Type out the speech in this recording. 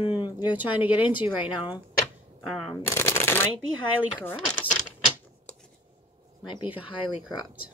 You're trying to get into right now might be highly corrupt. Might be highly corrupt.